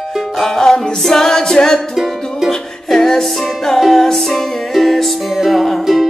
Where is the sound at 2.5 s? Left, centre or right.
Centre.